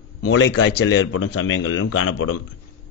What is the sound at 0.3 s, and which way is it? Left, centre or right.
Speech, left.